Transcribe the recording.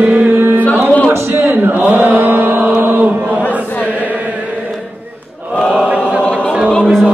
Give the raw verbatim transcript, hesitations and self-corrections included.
Oh Muhsin, oh.